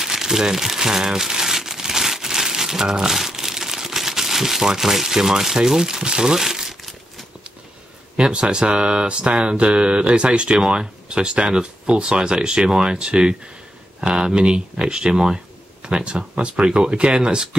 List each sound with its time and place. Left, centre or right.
0.0 s crumpling: centre
8.2 s speech: right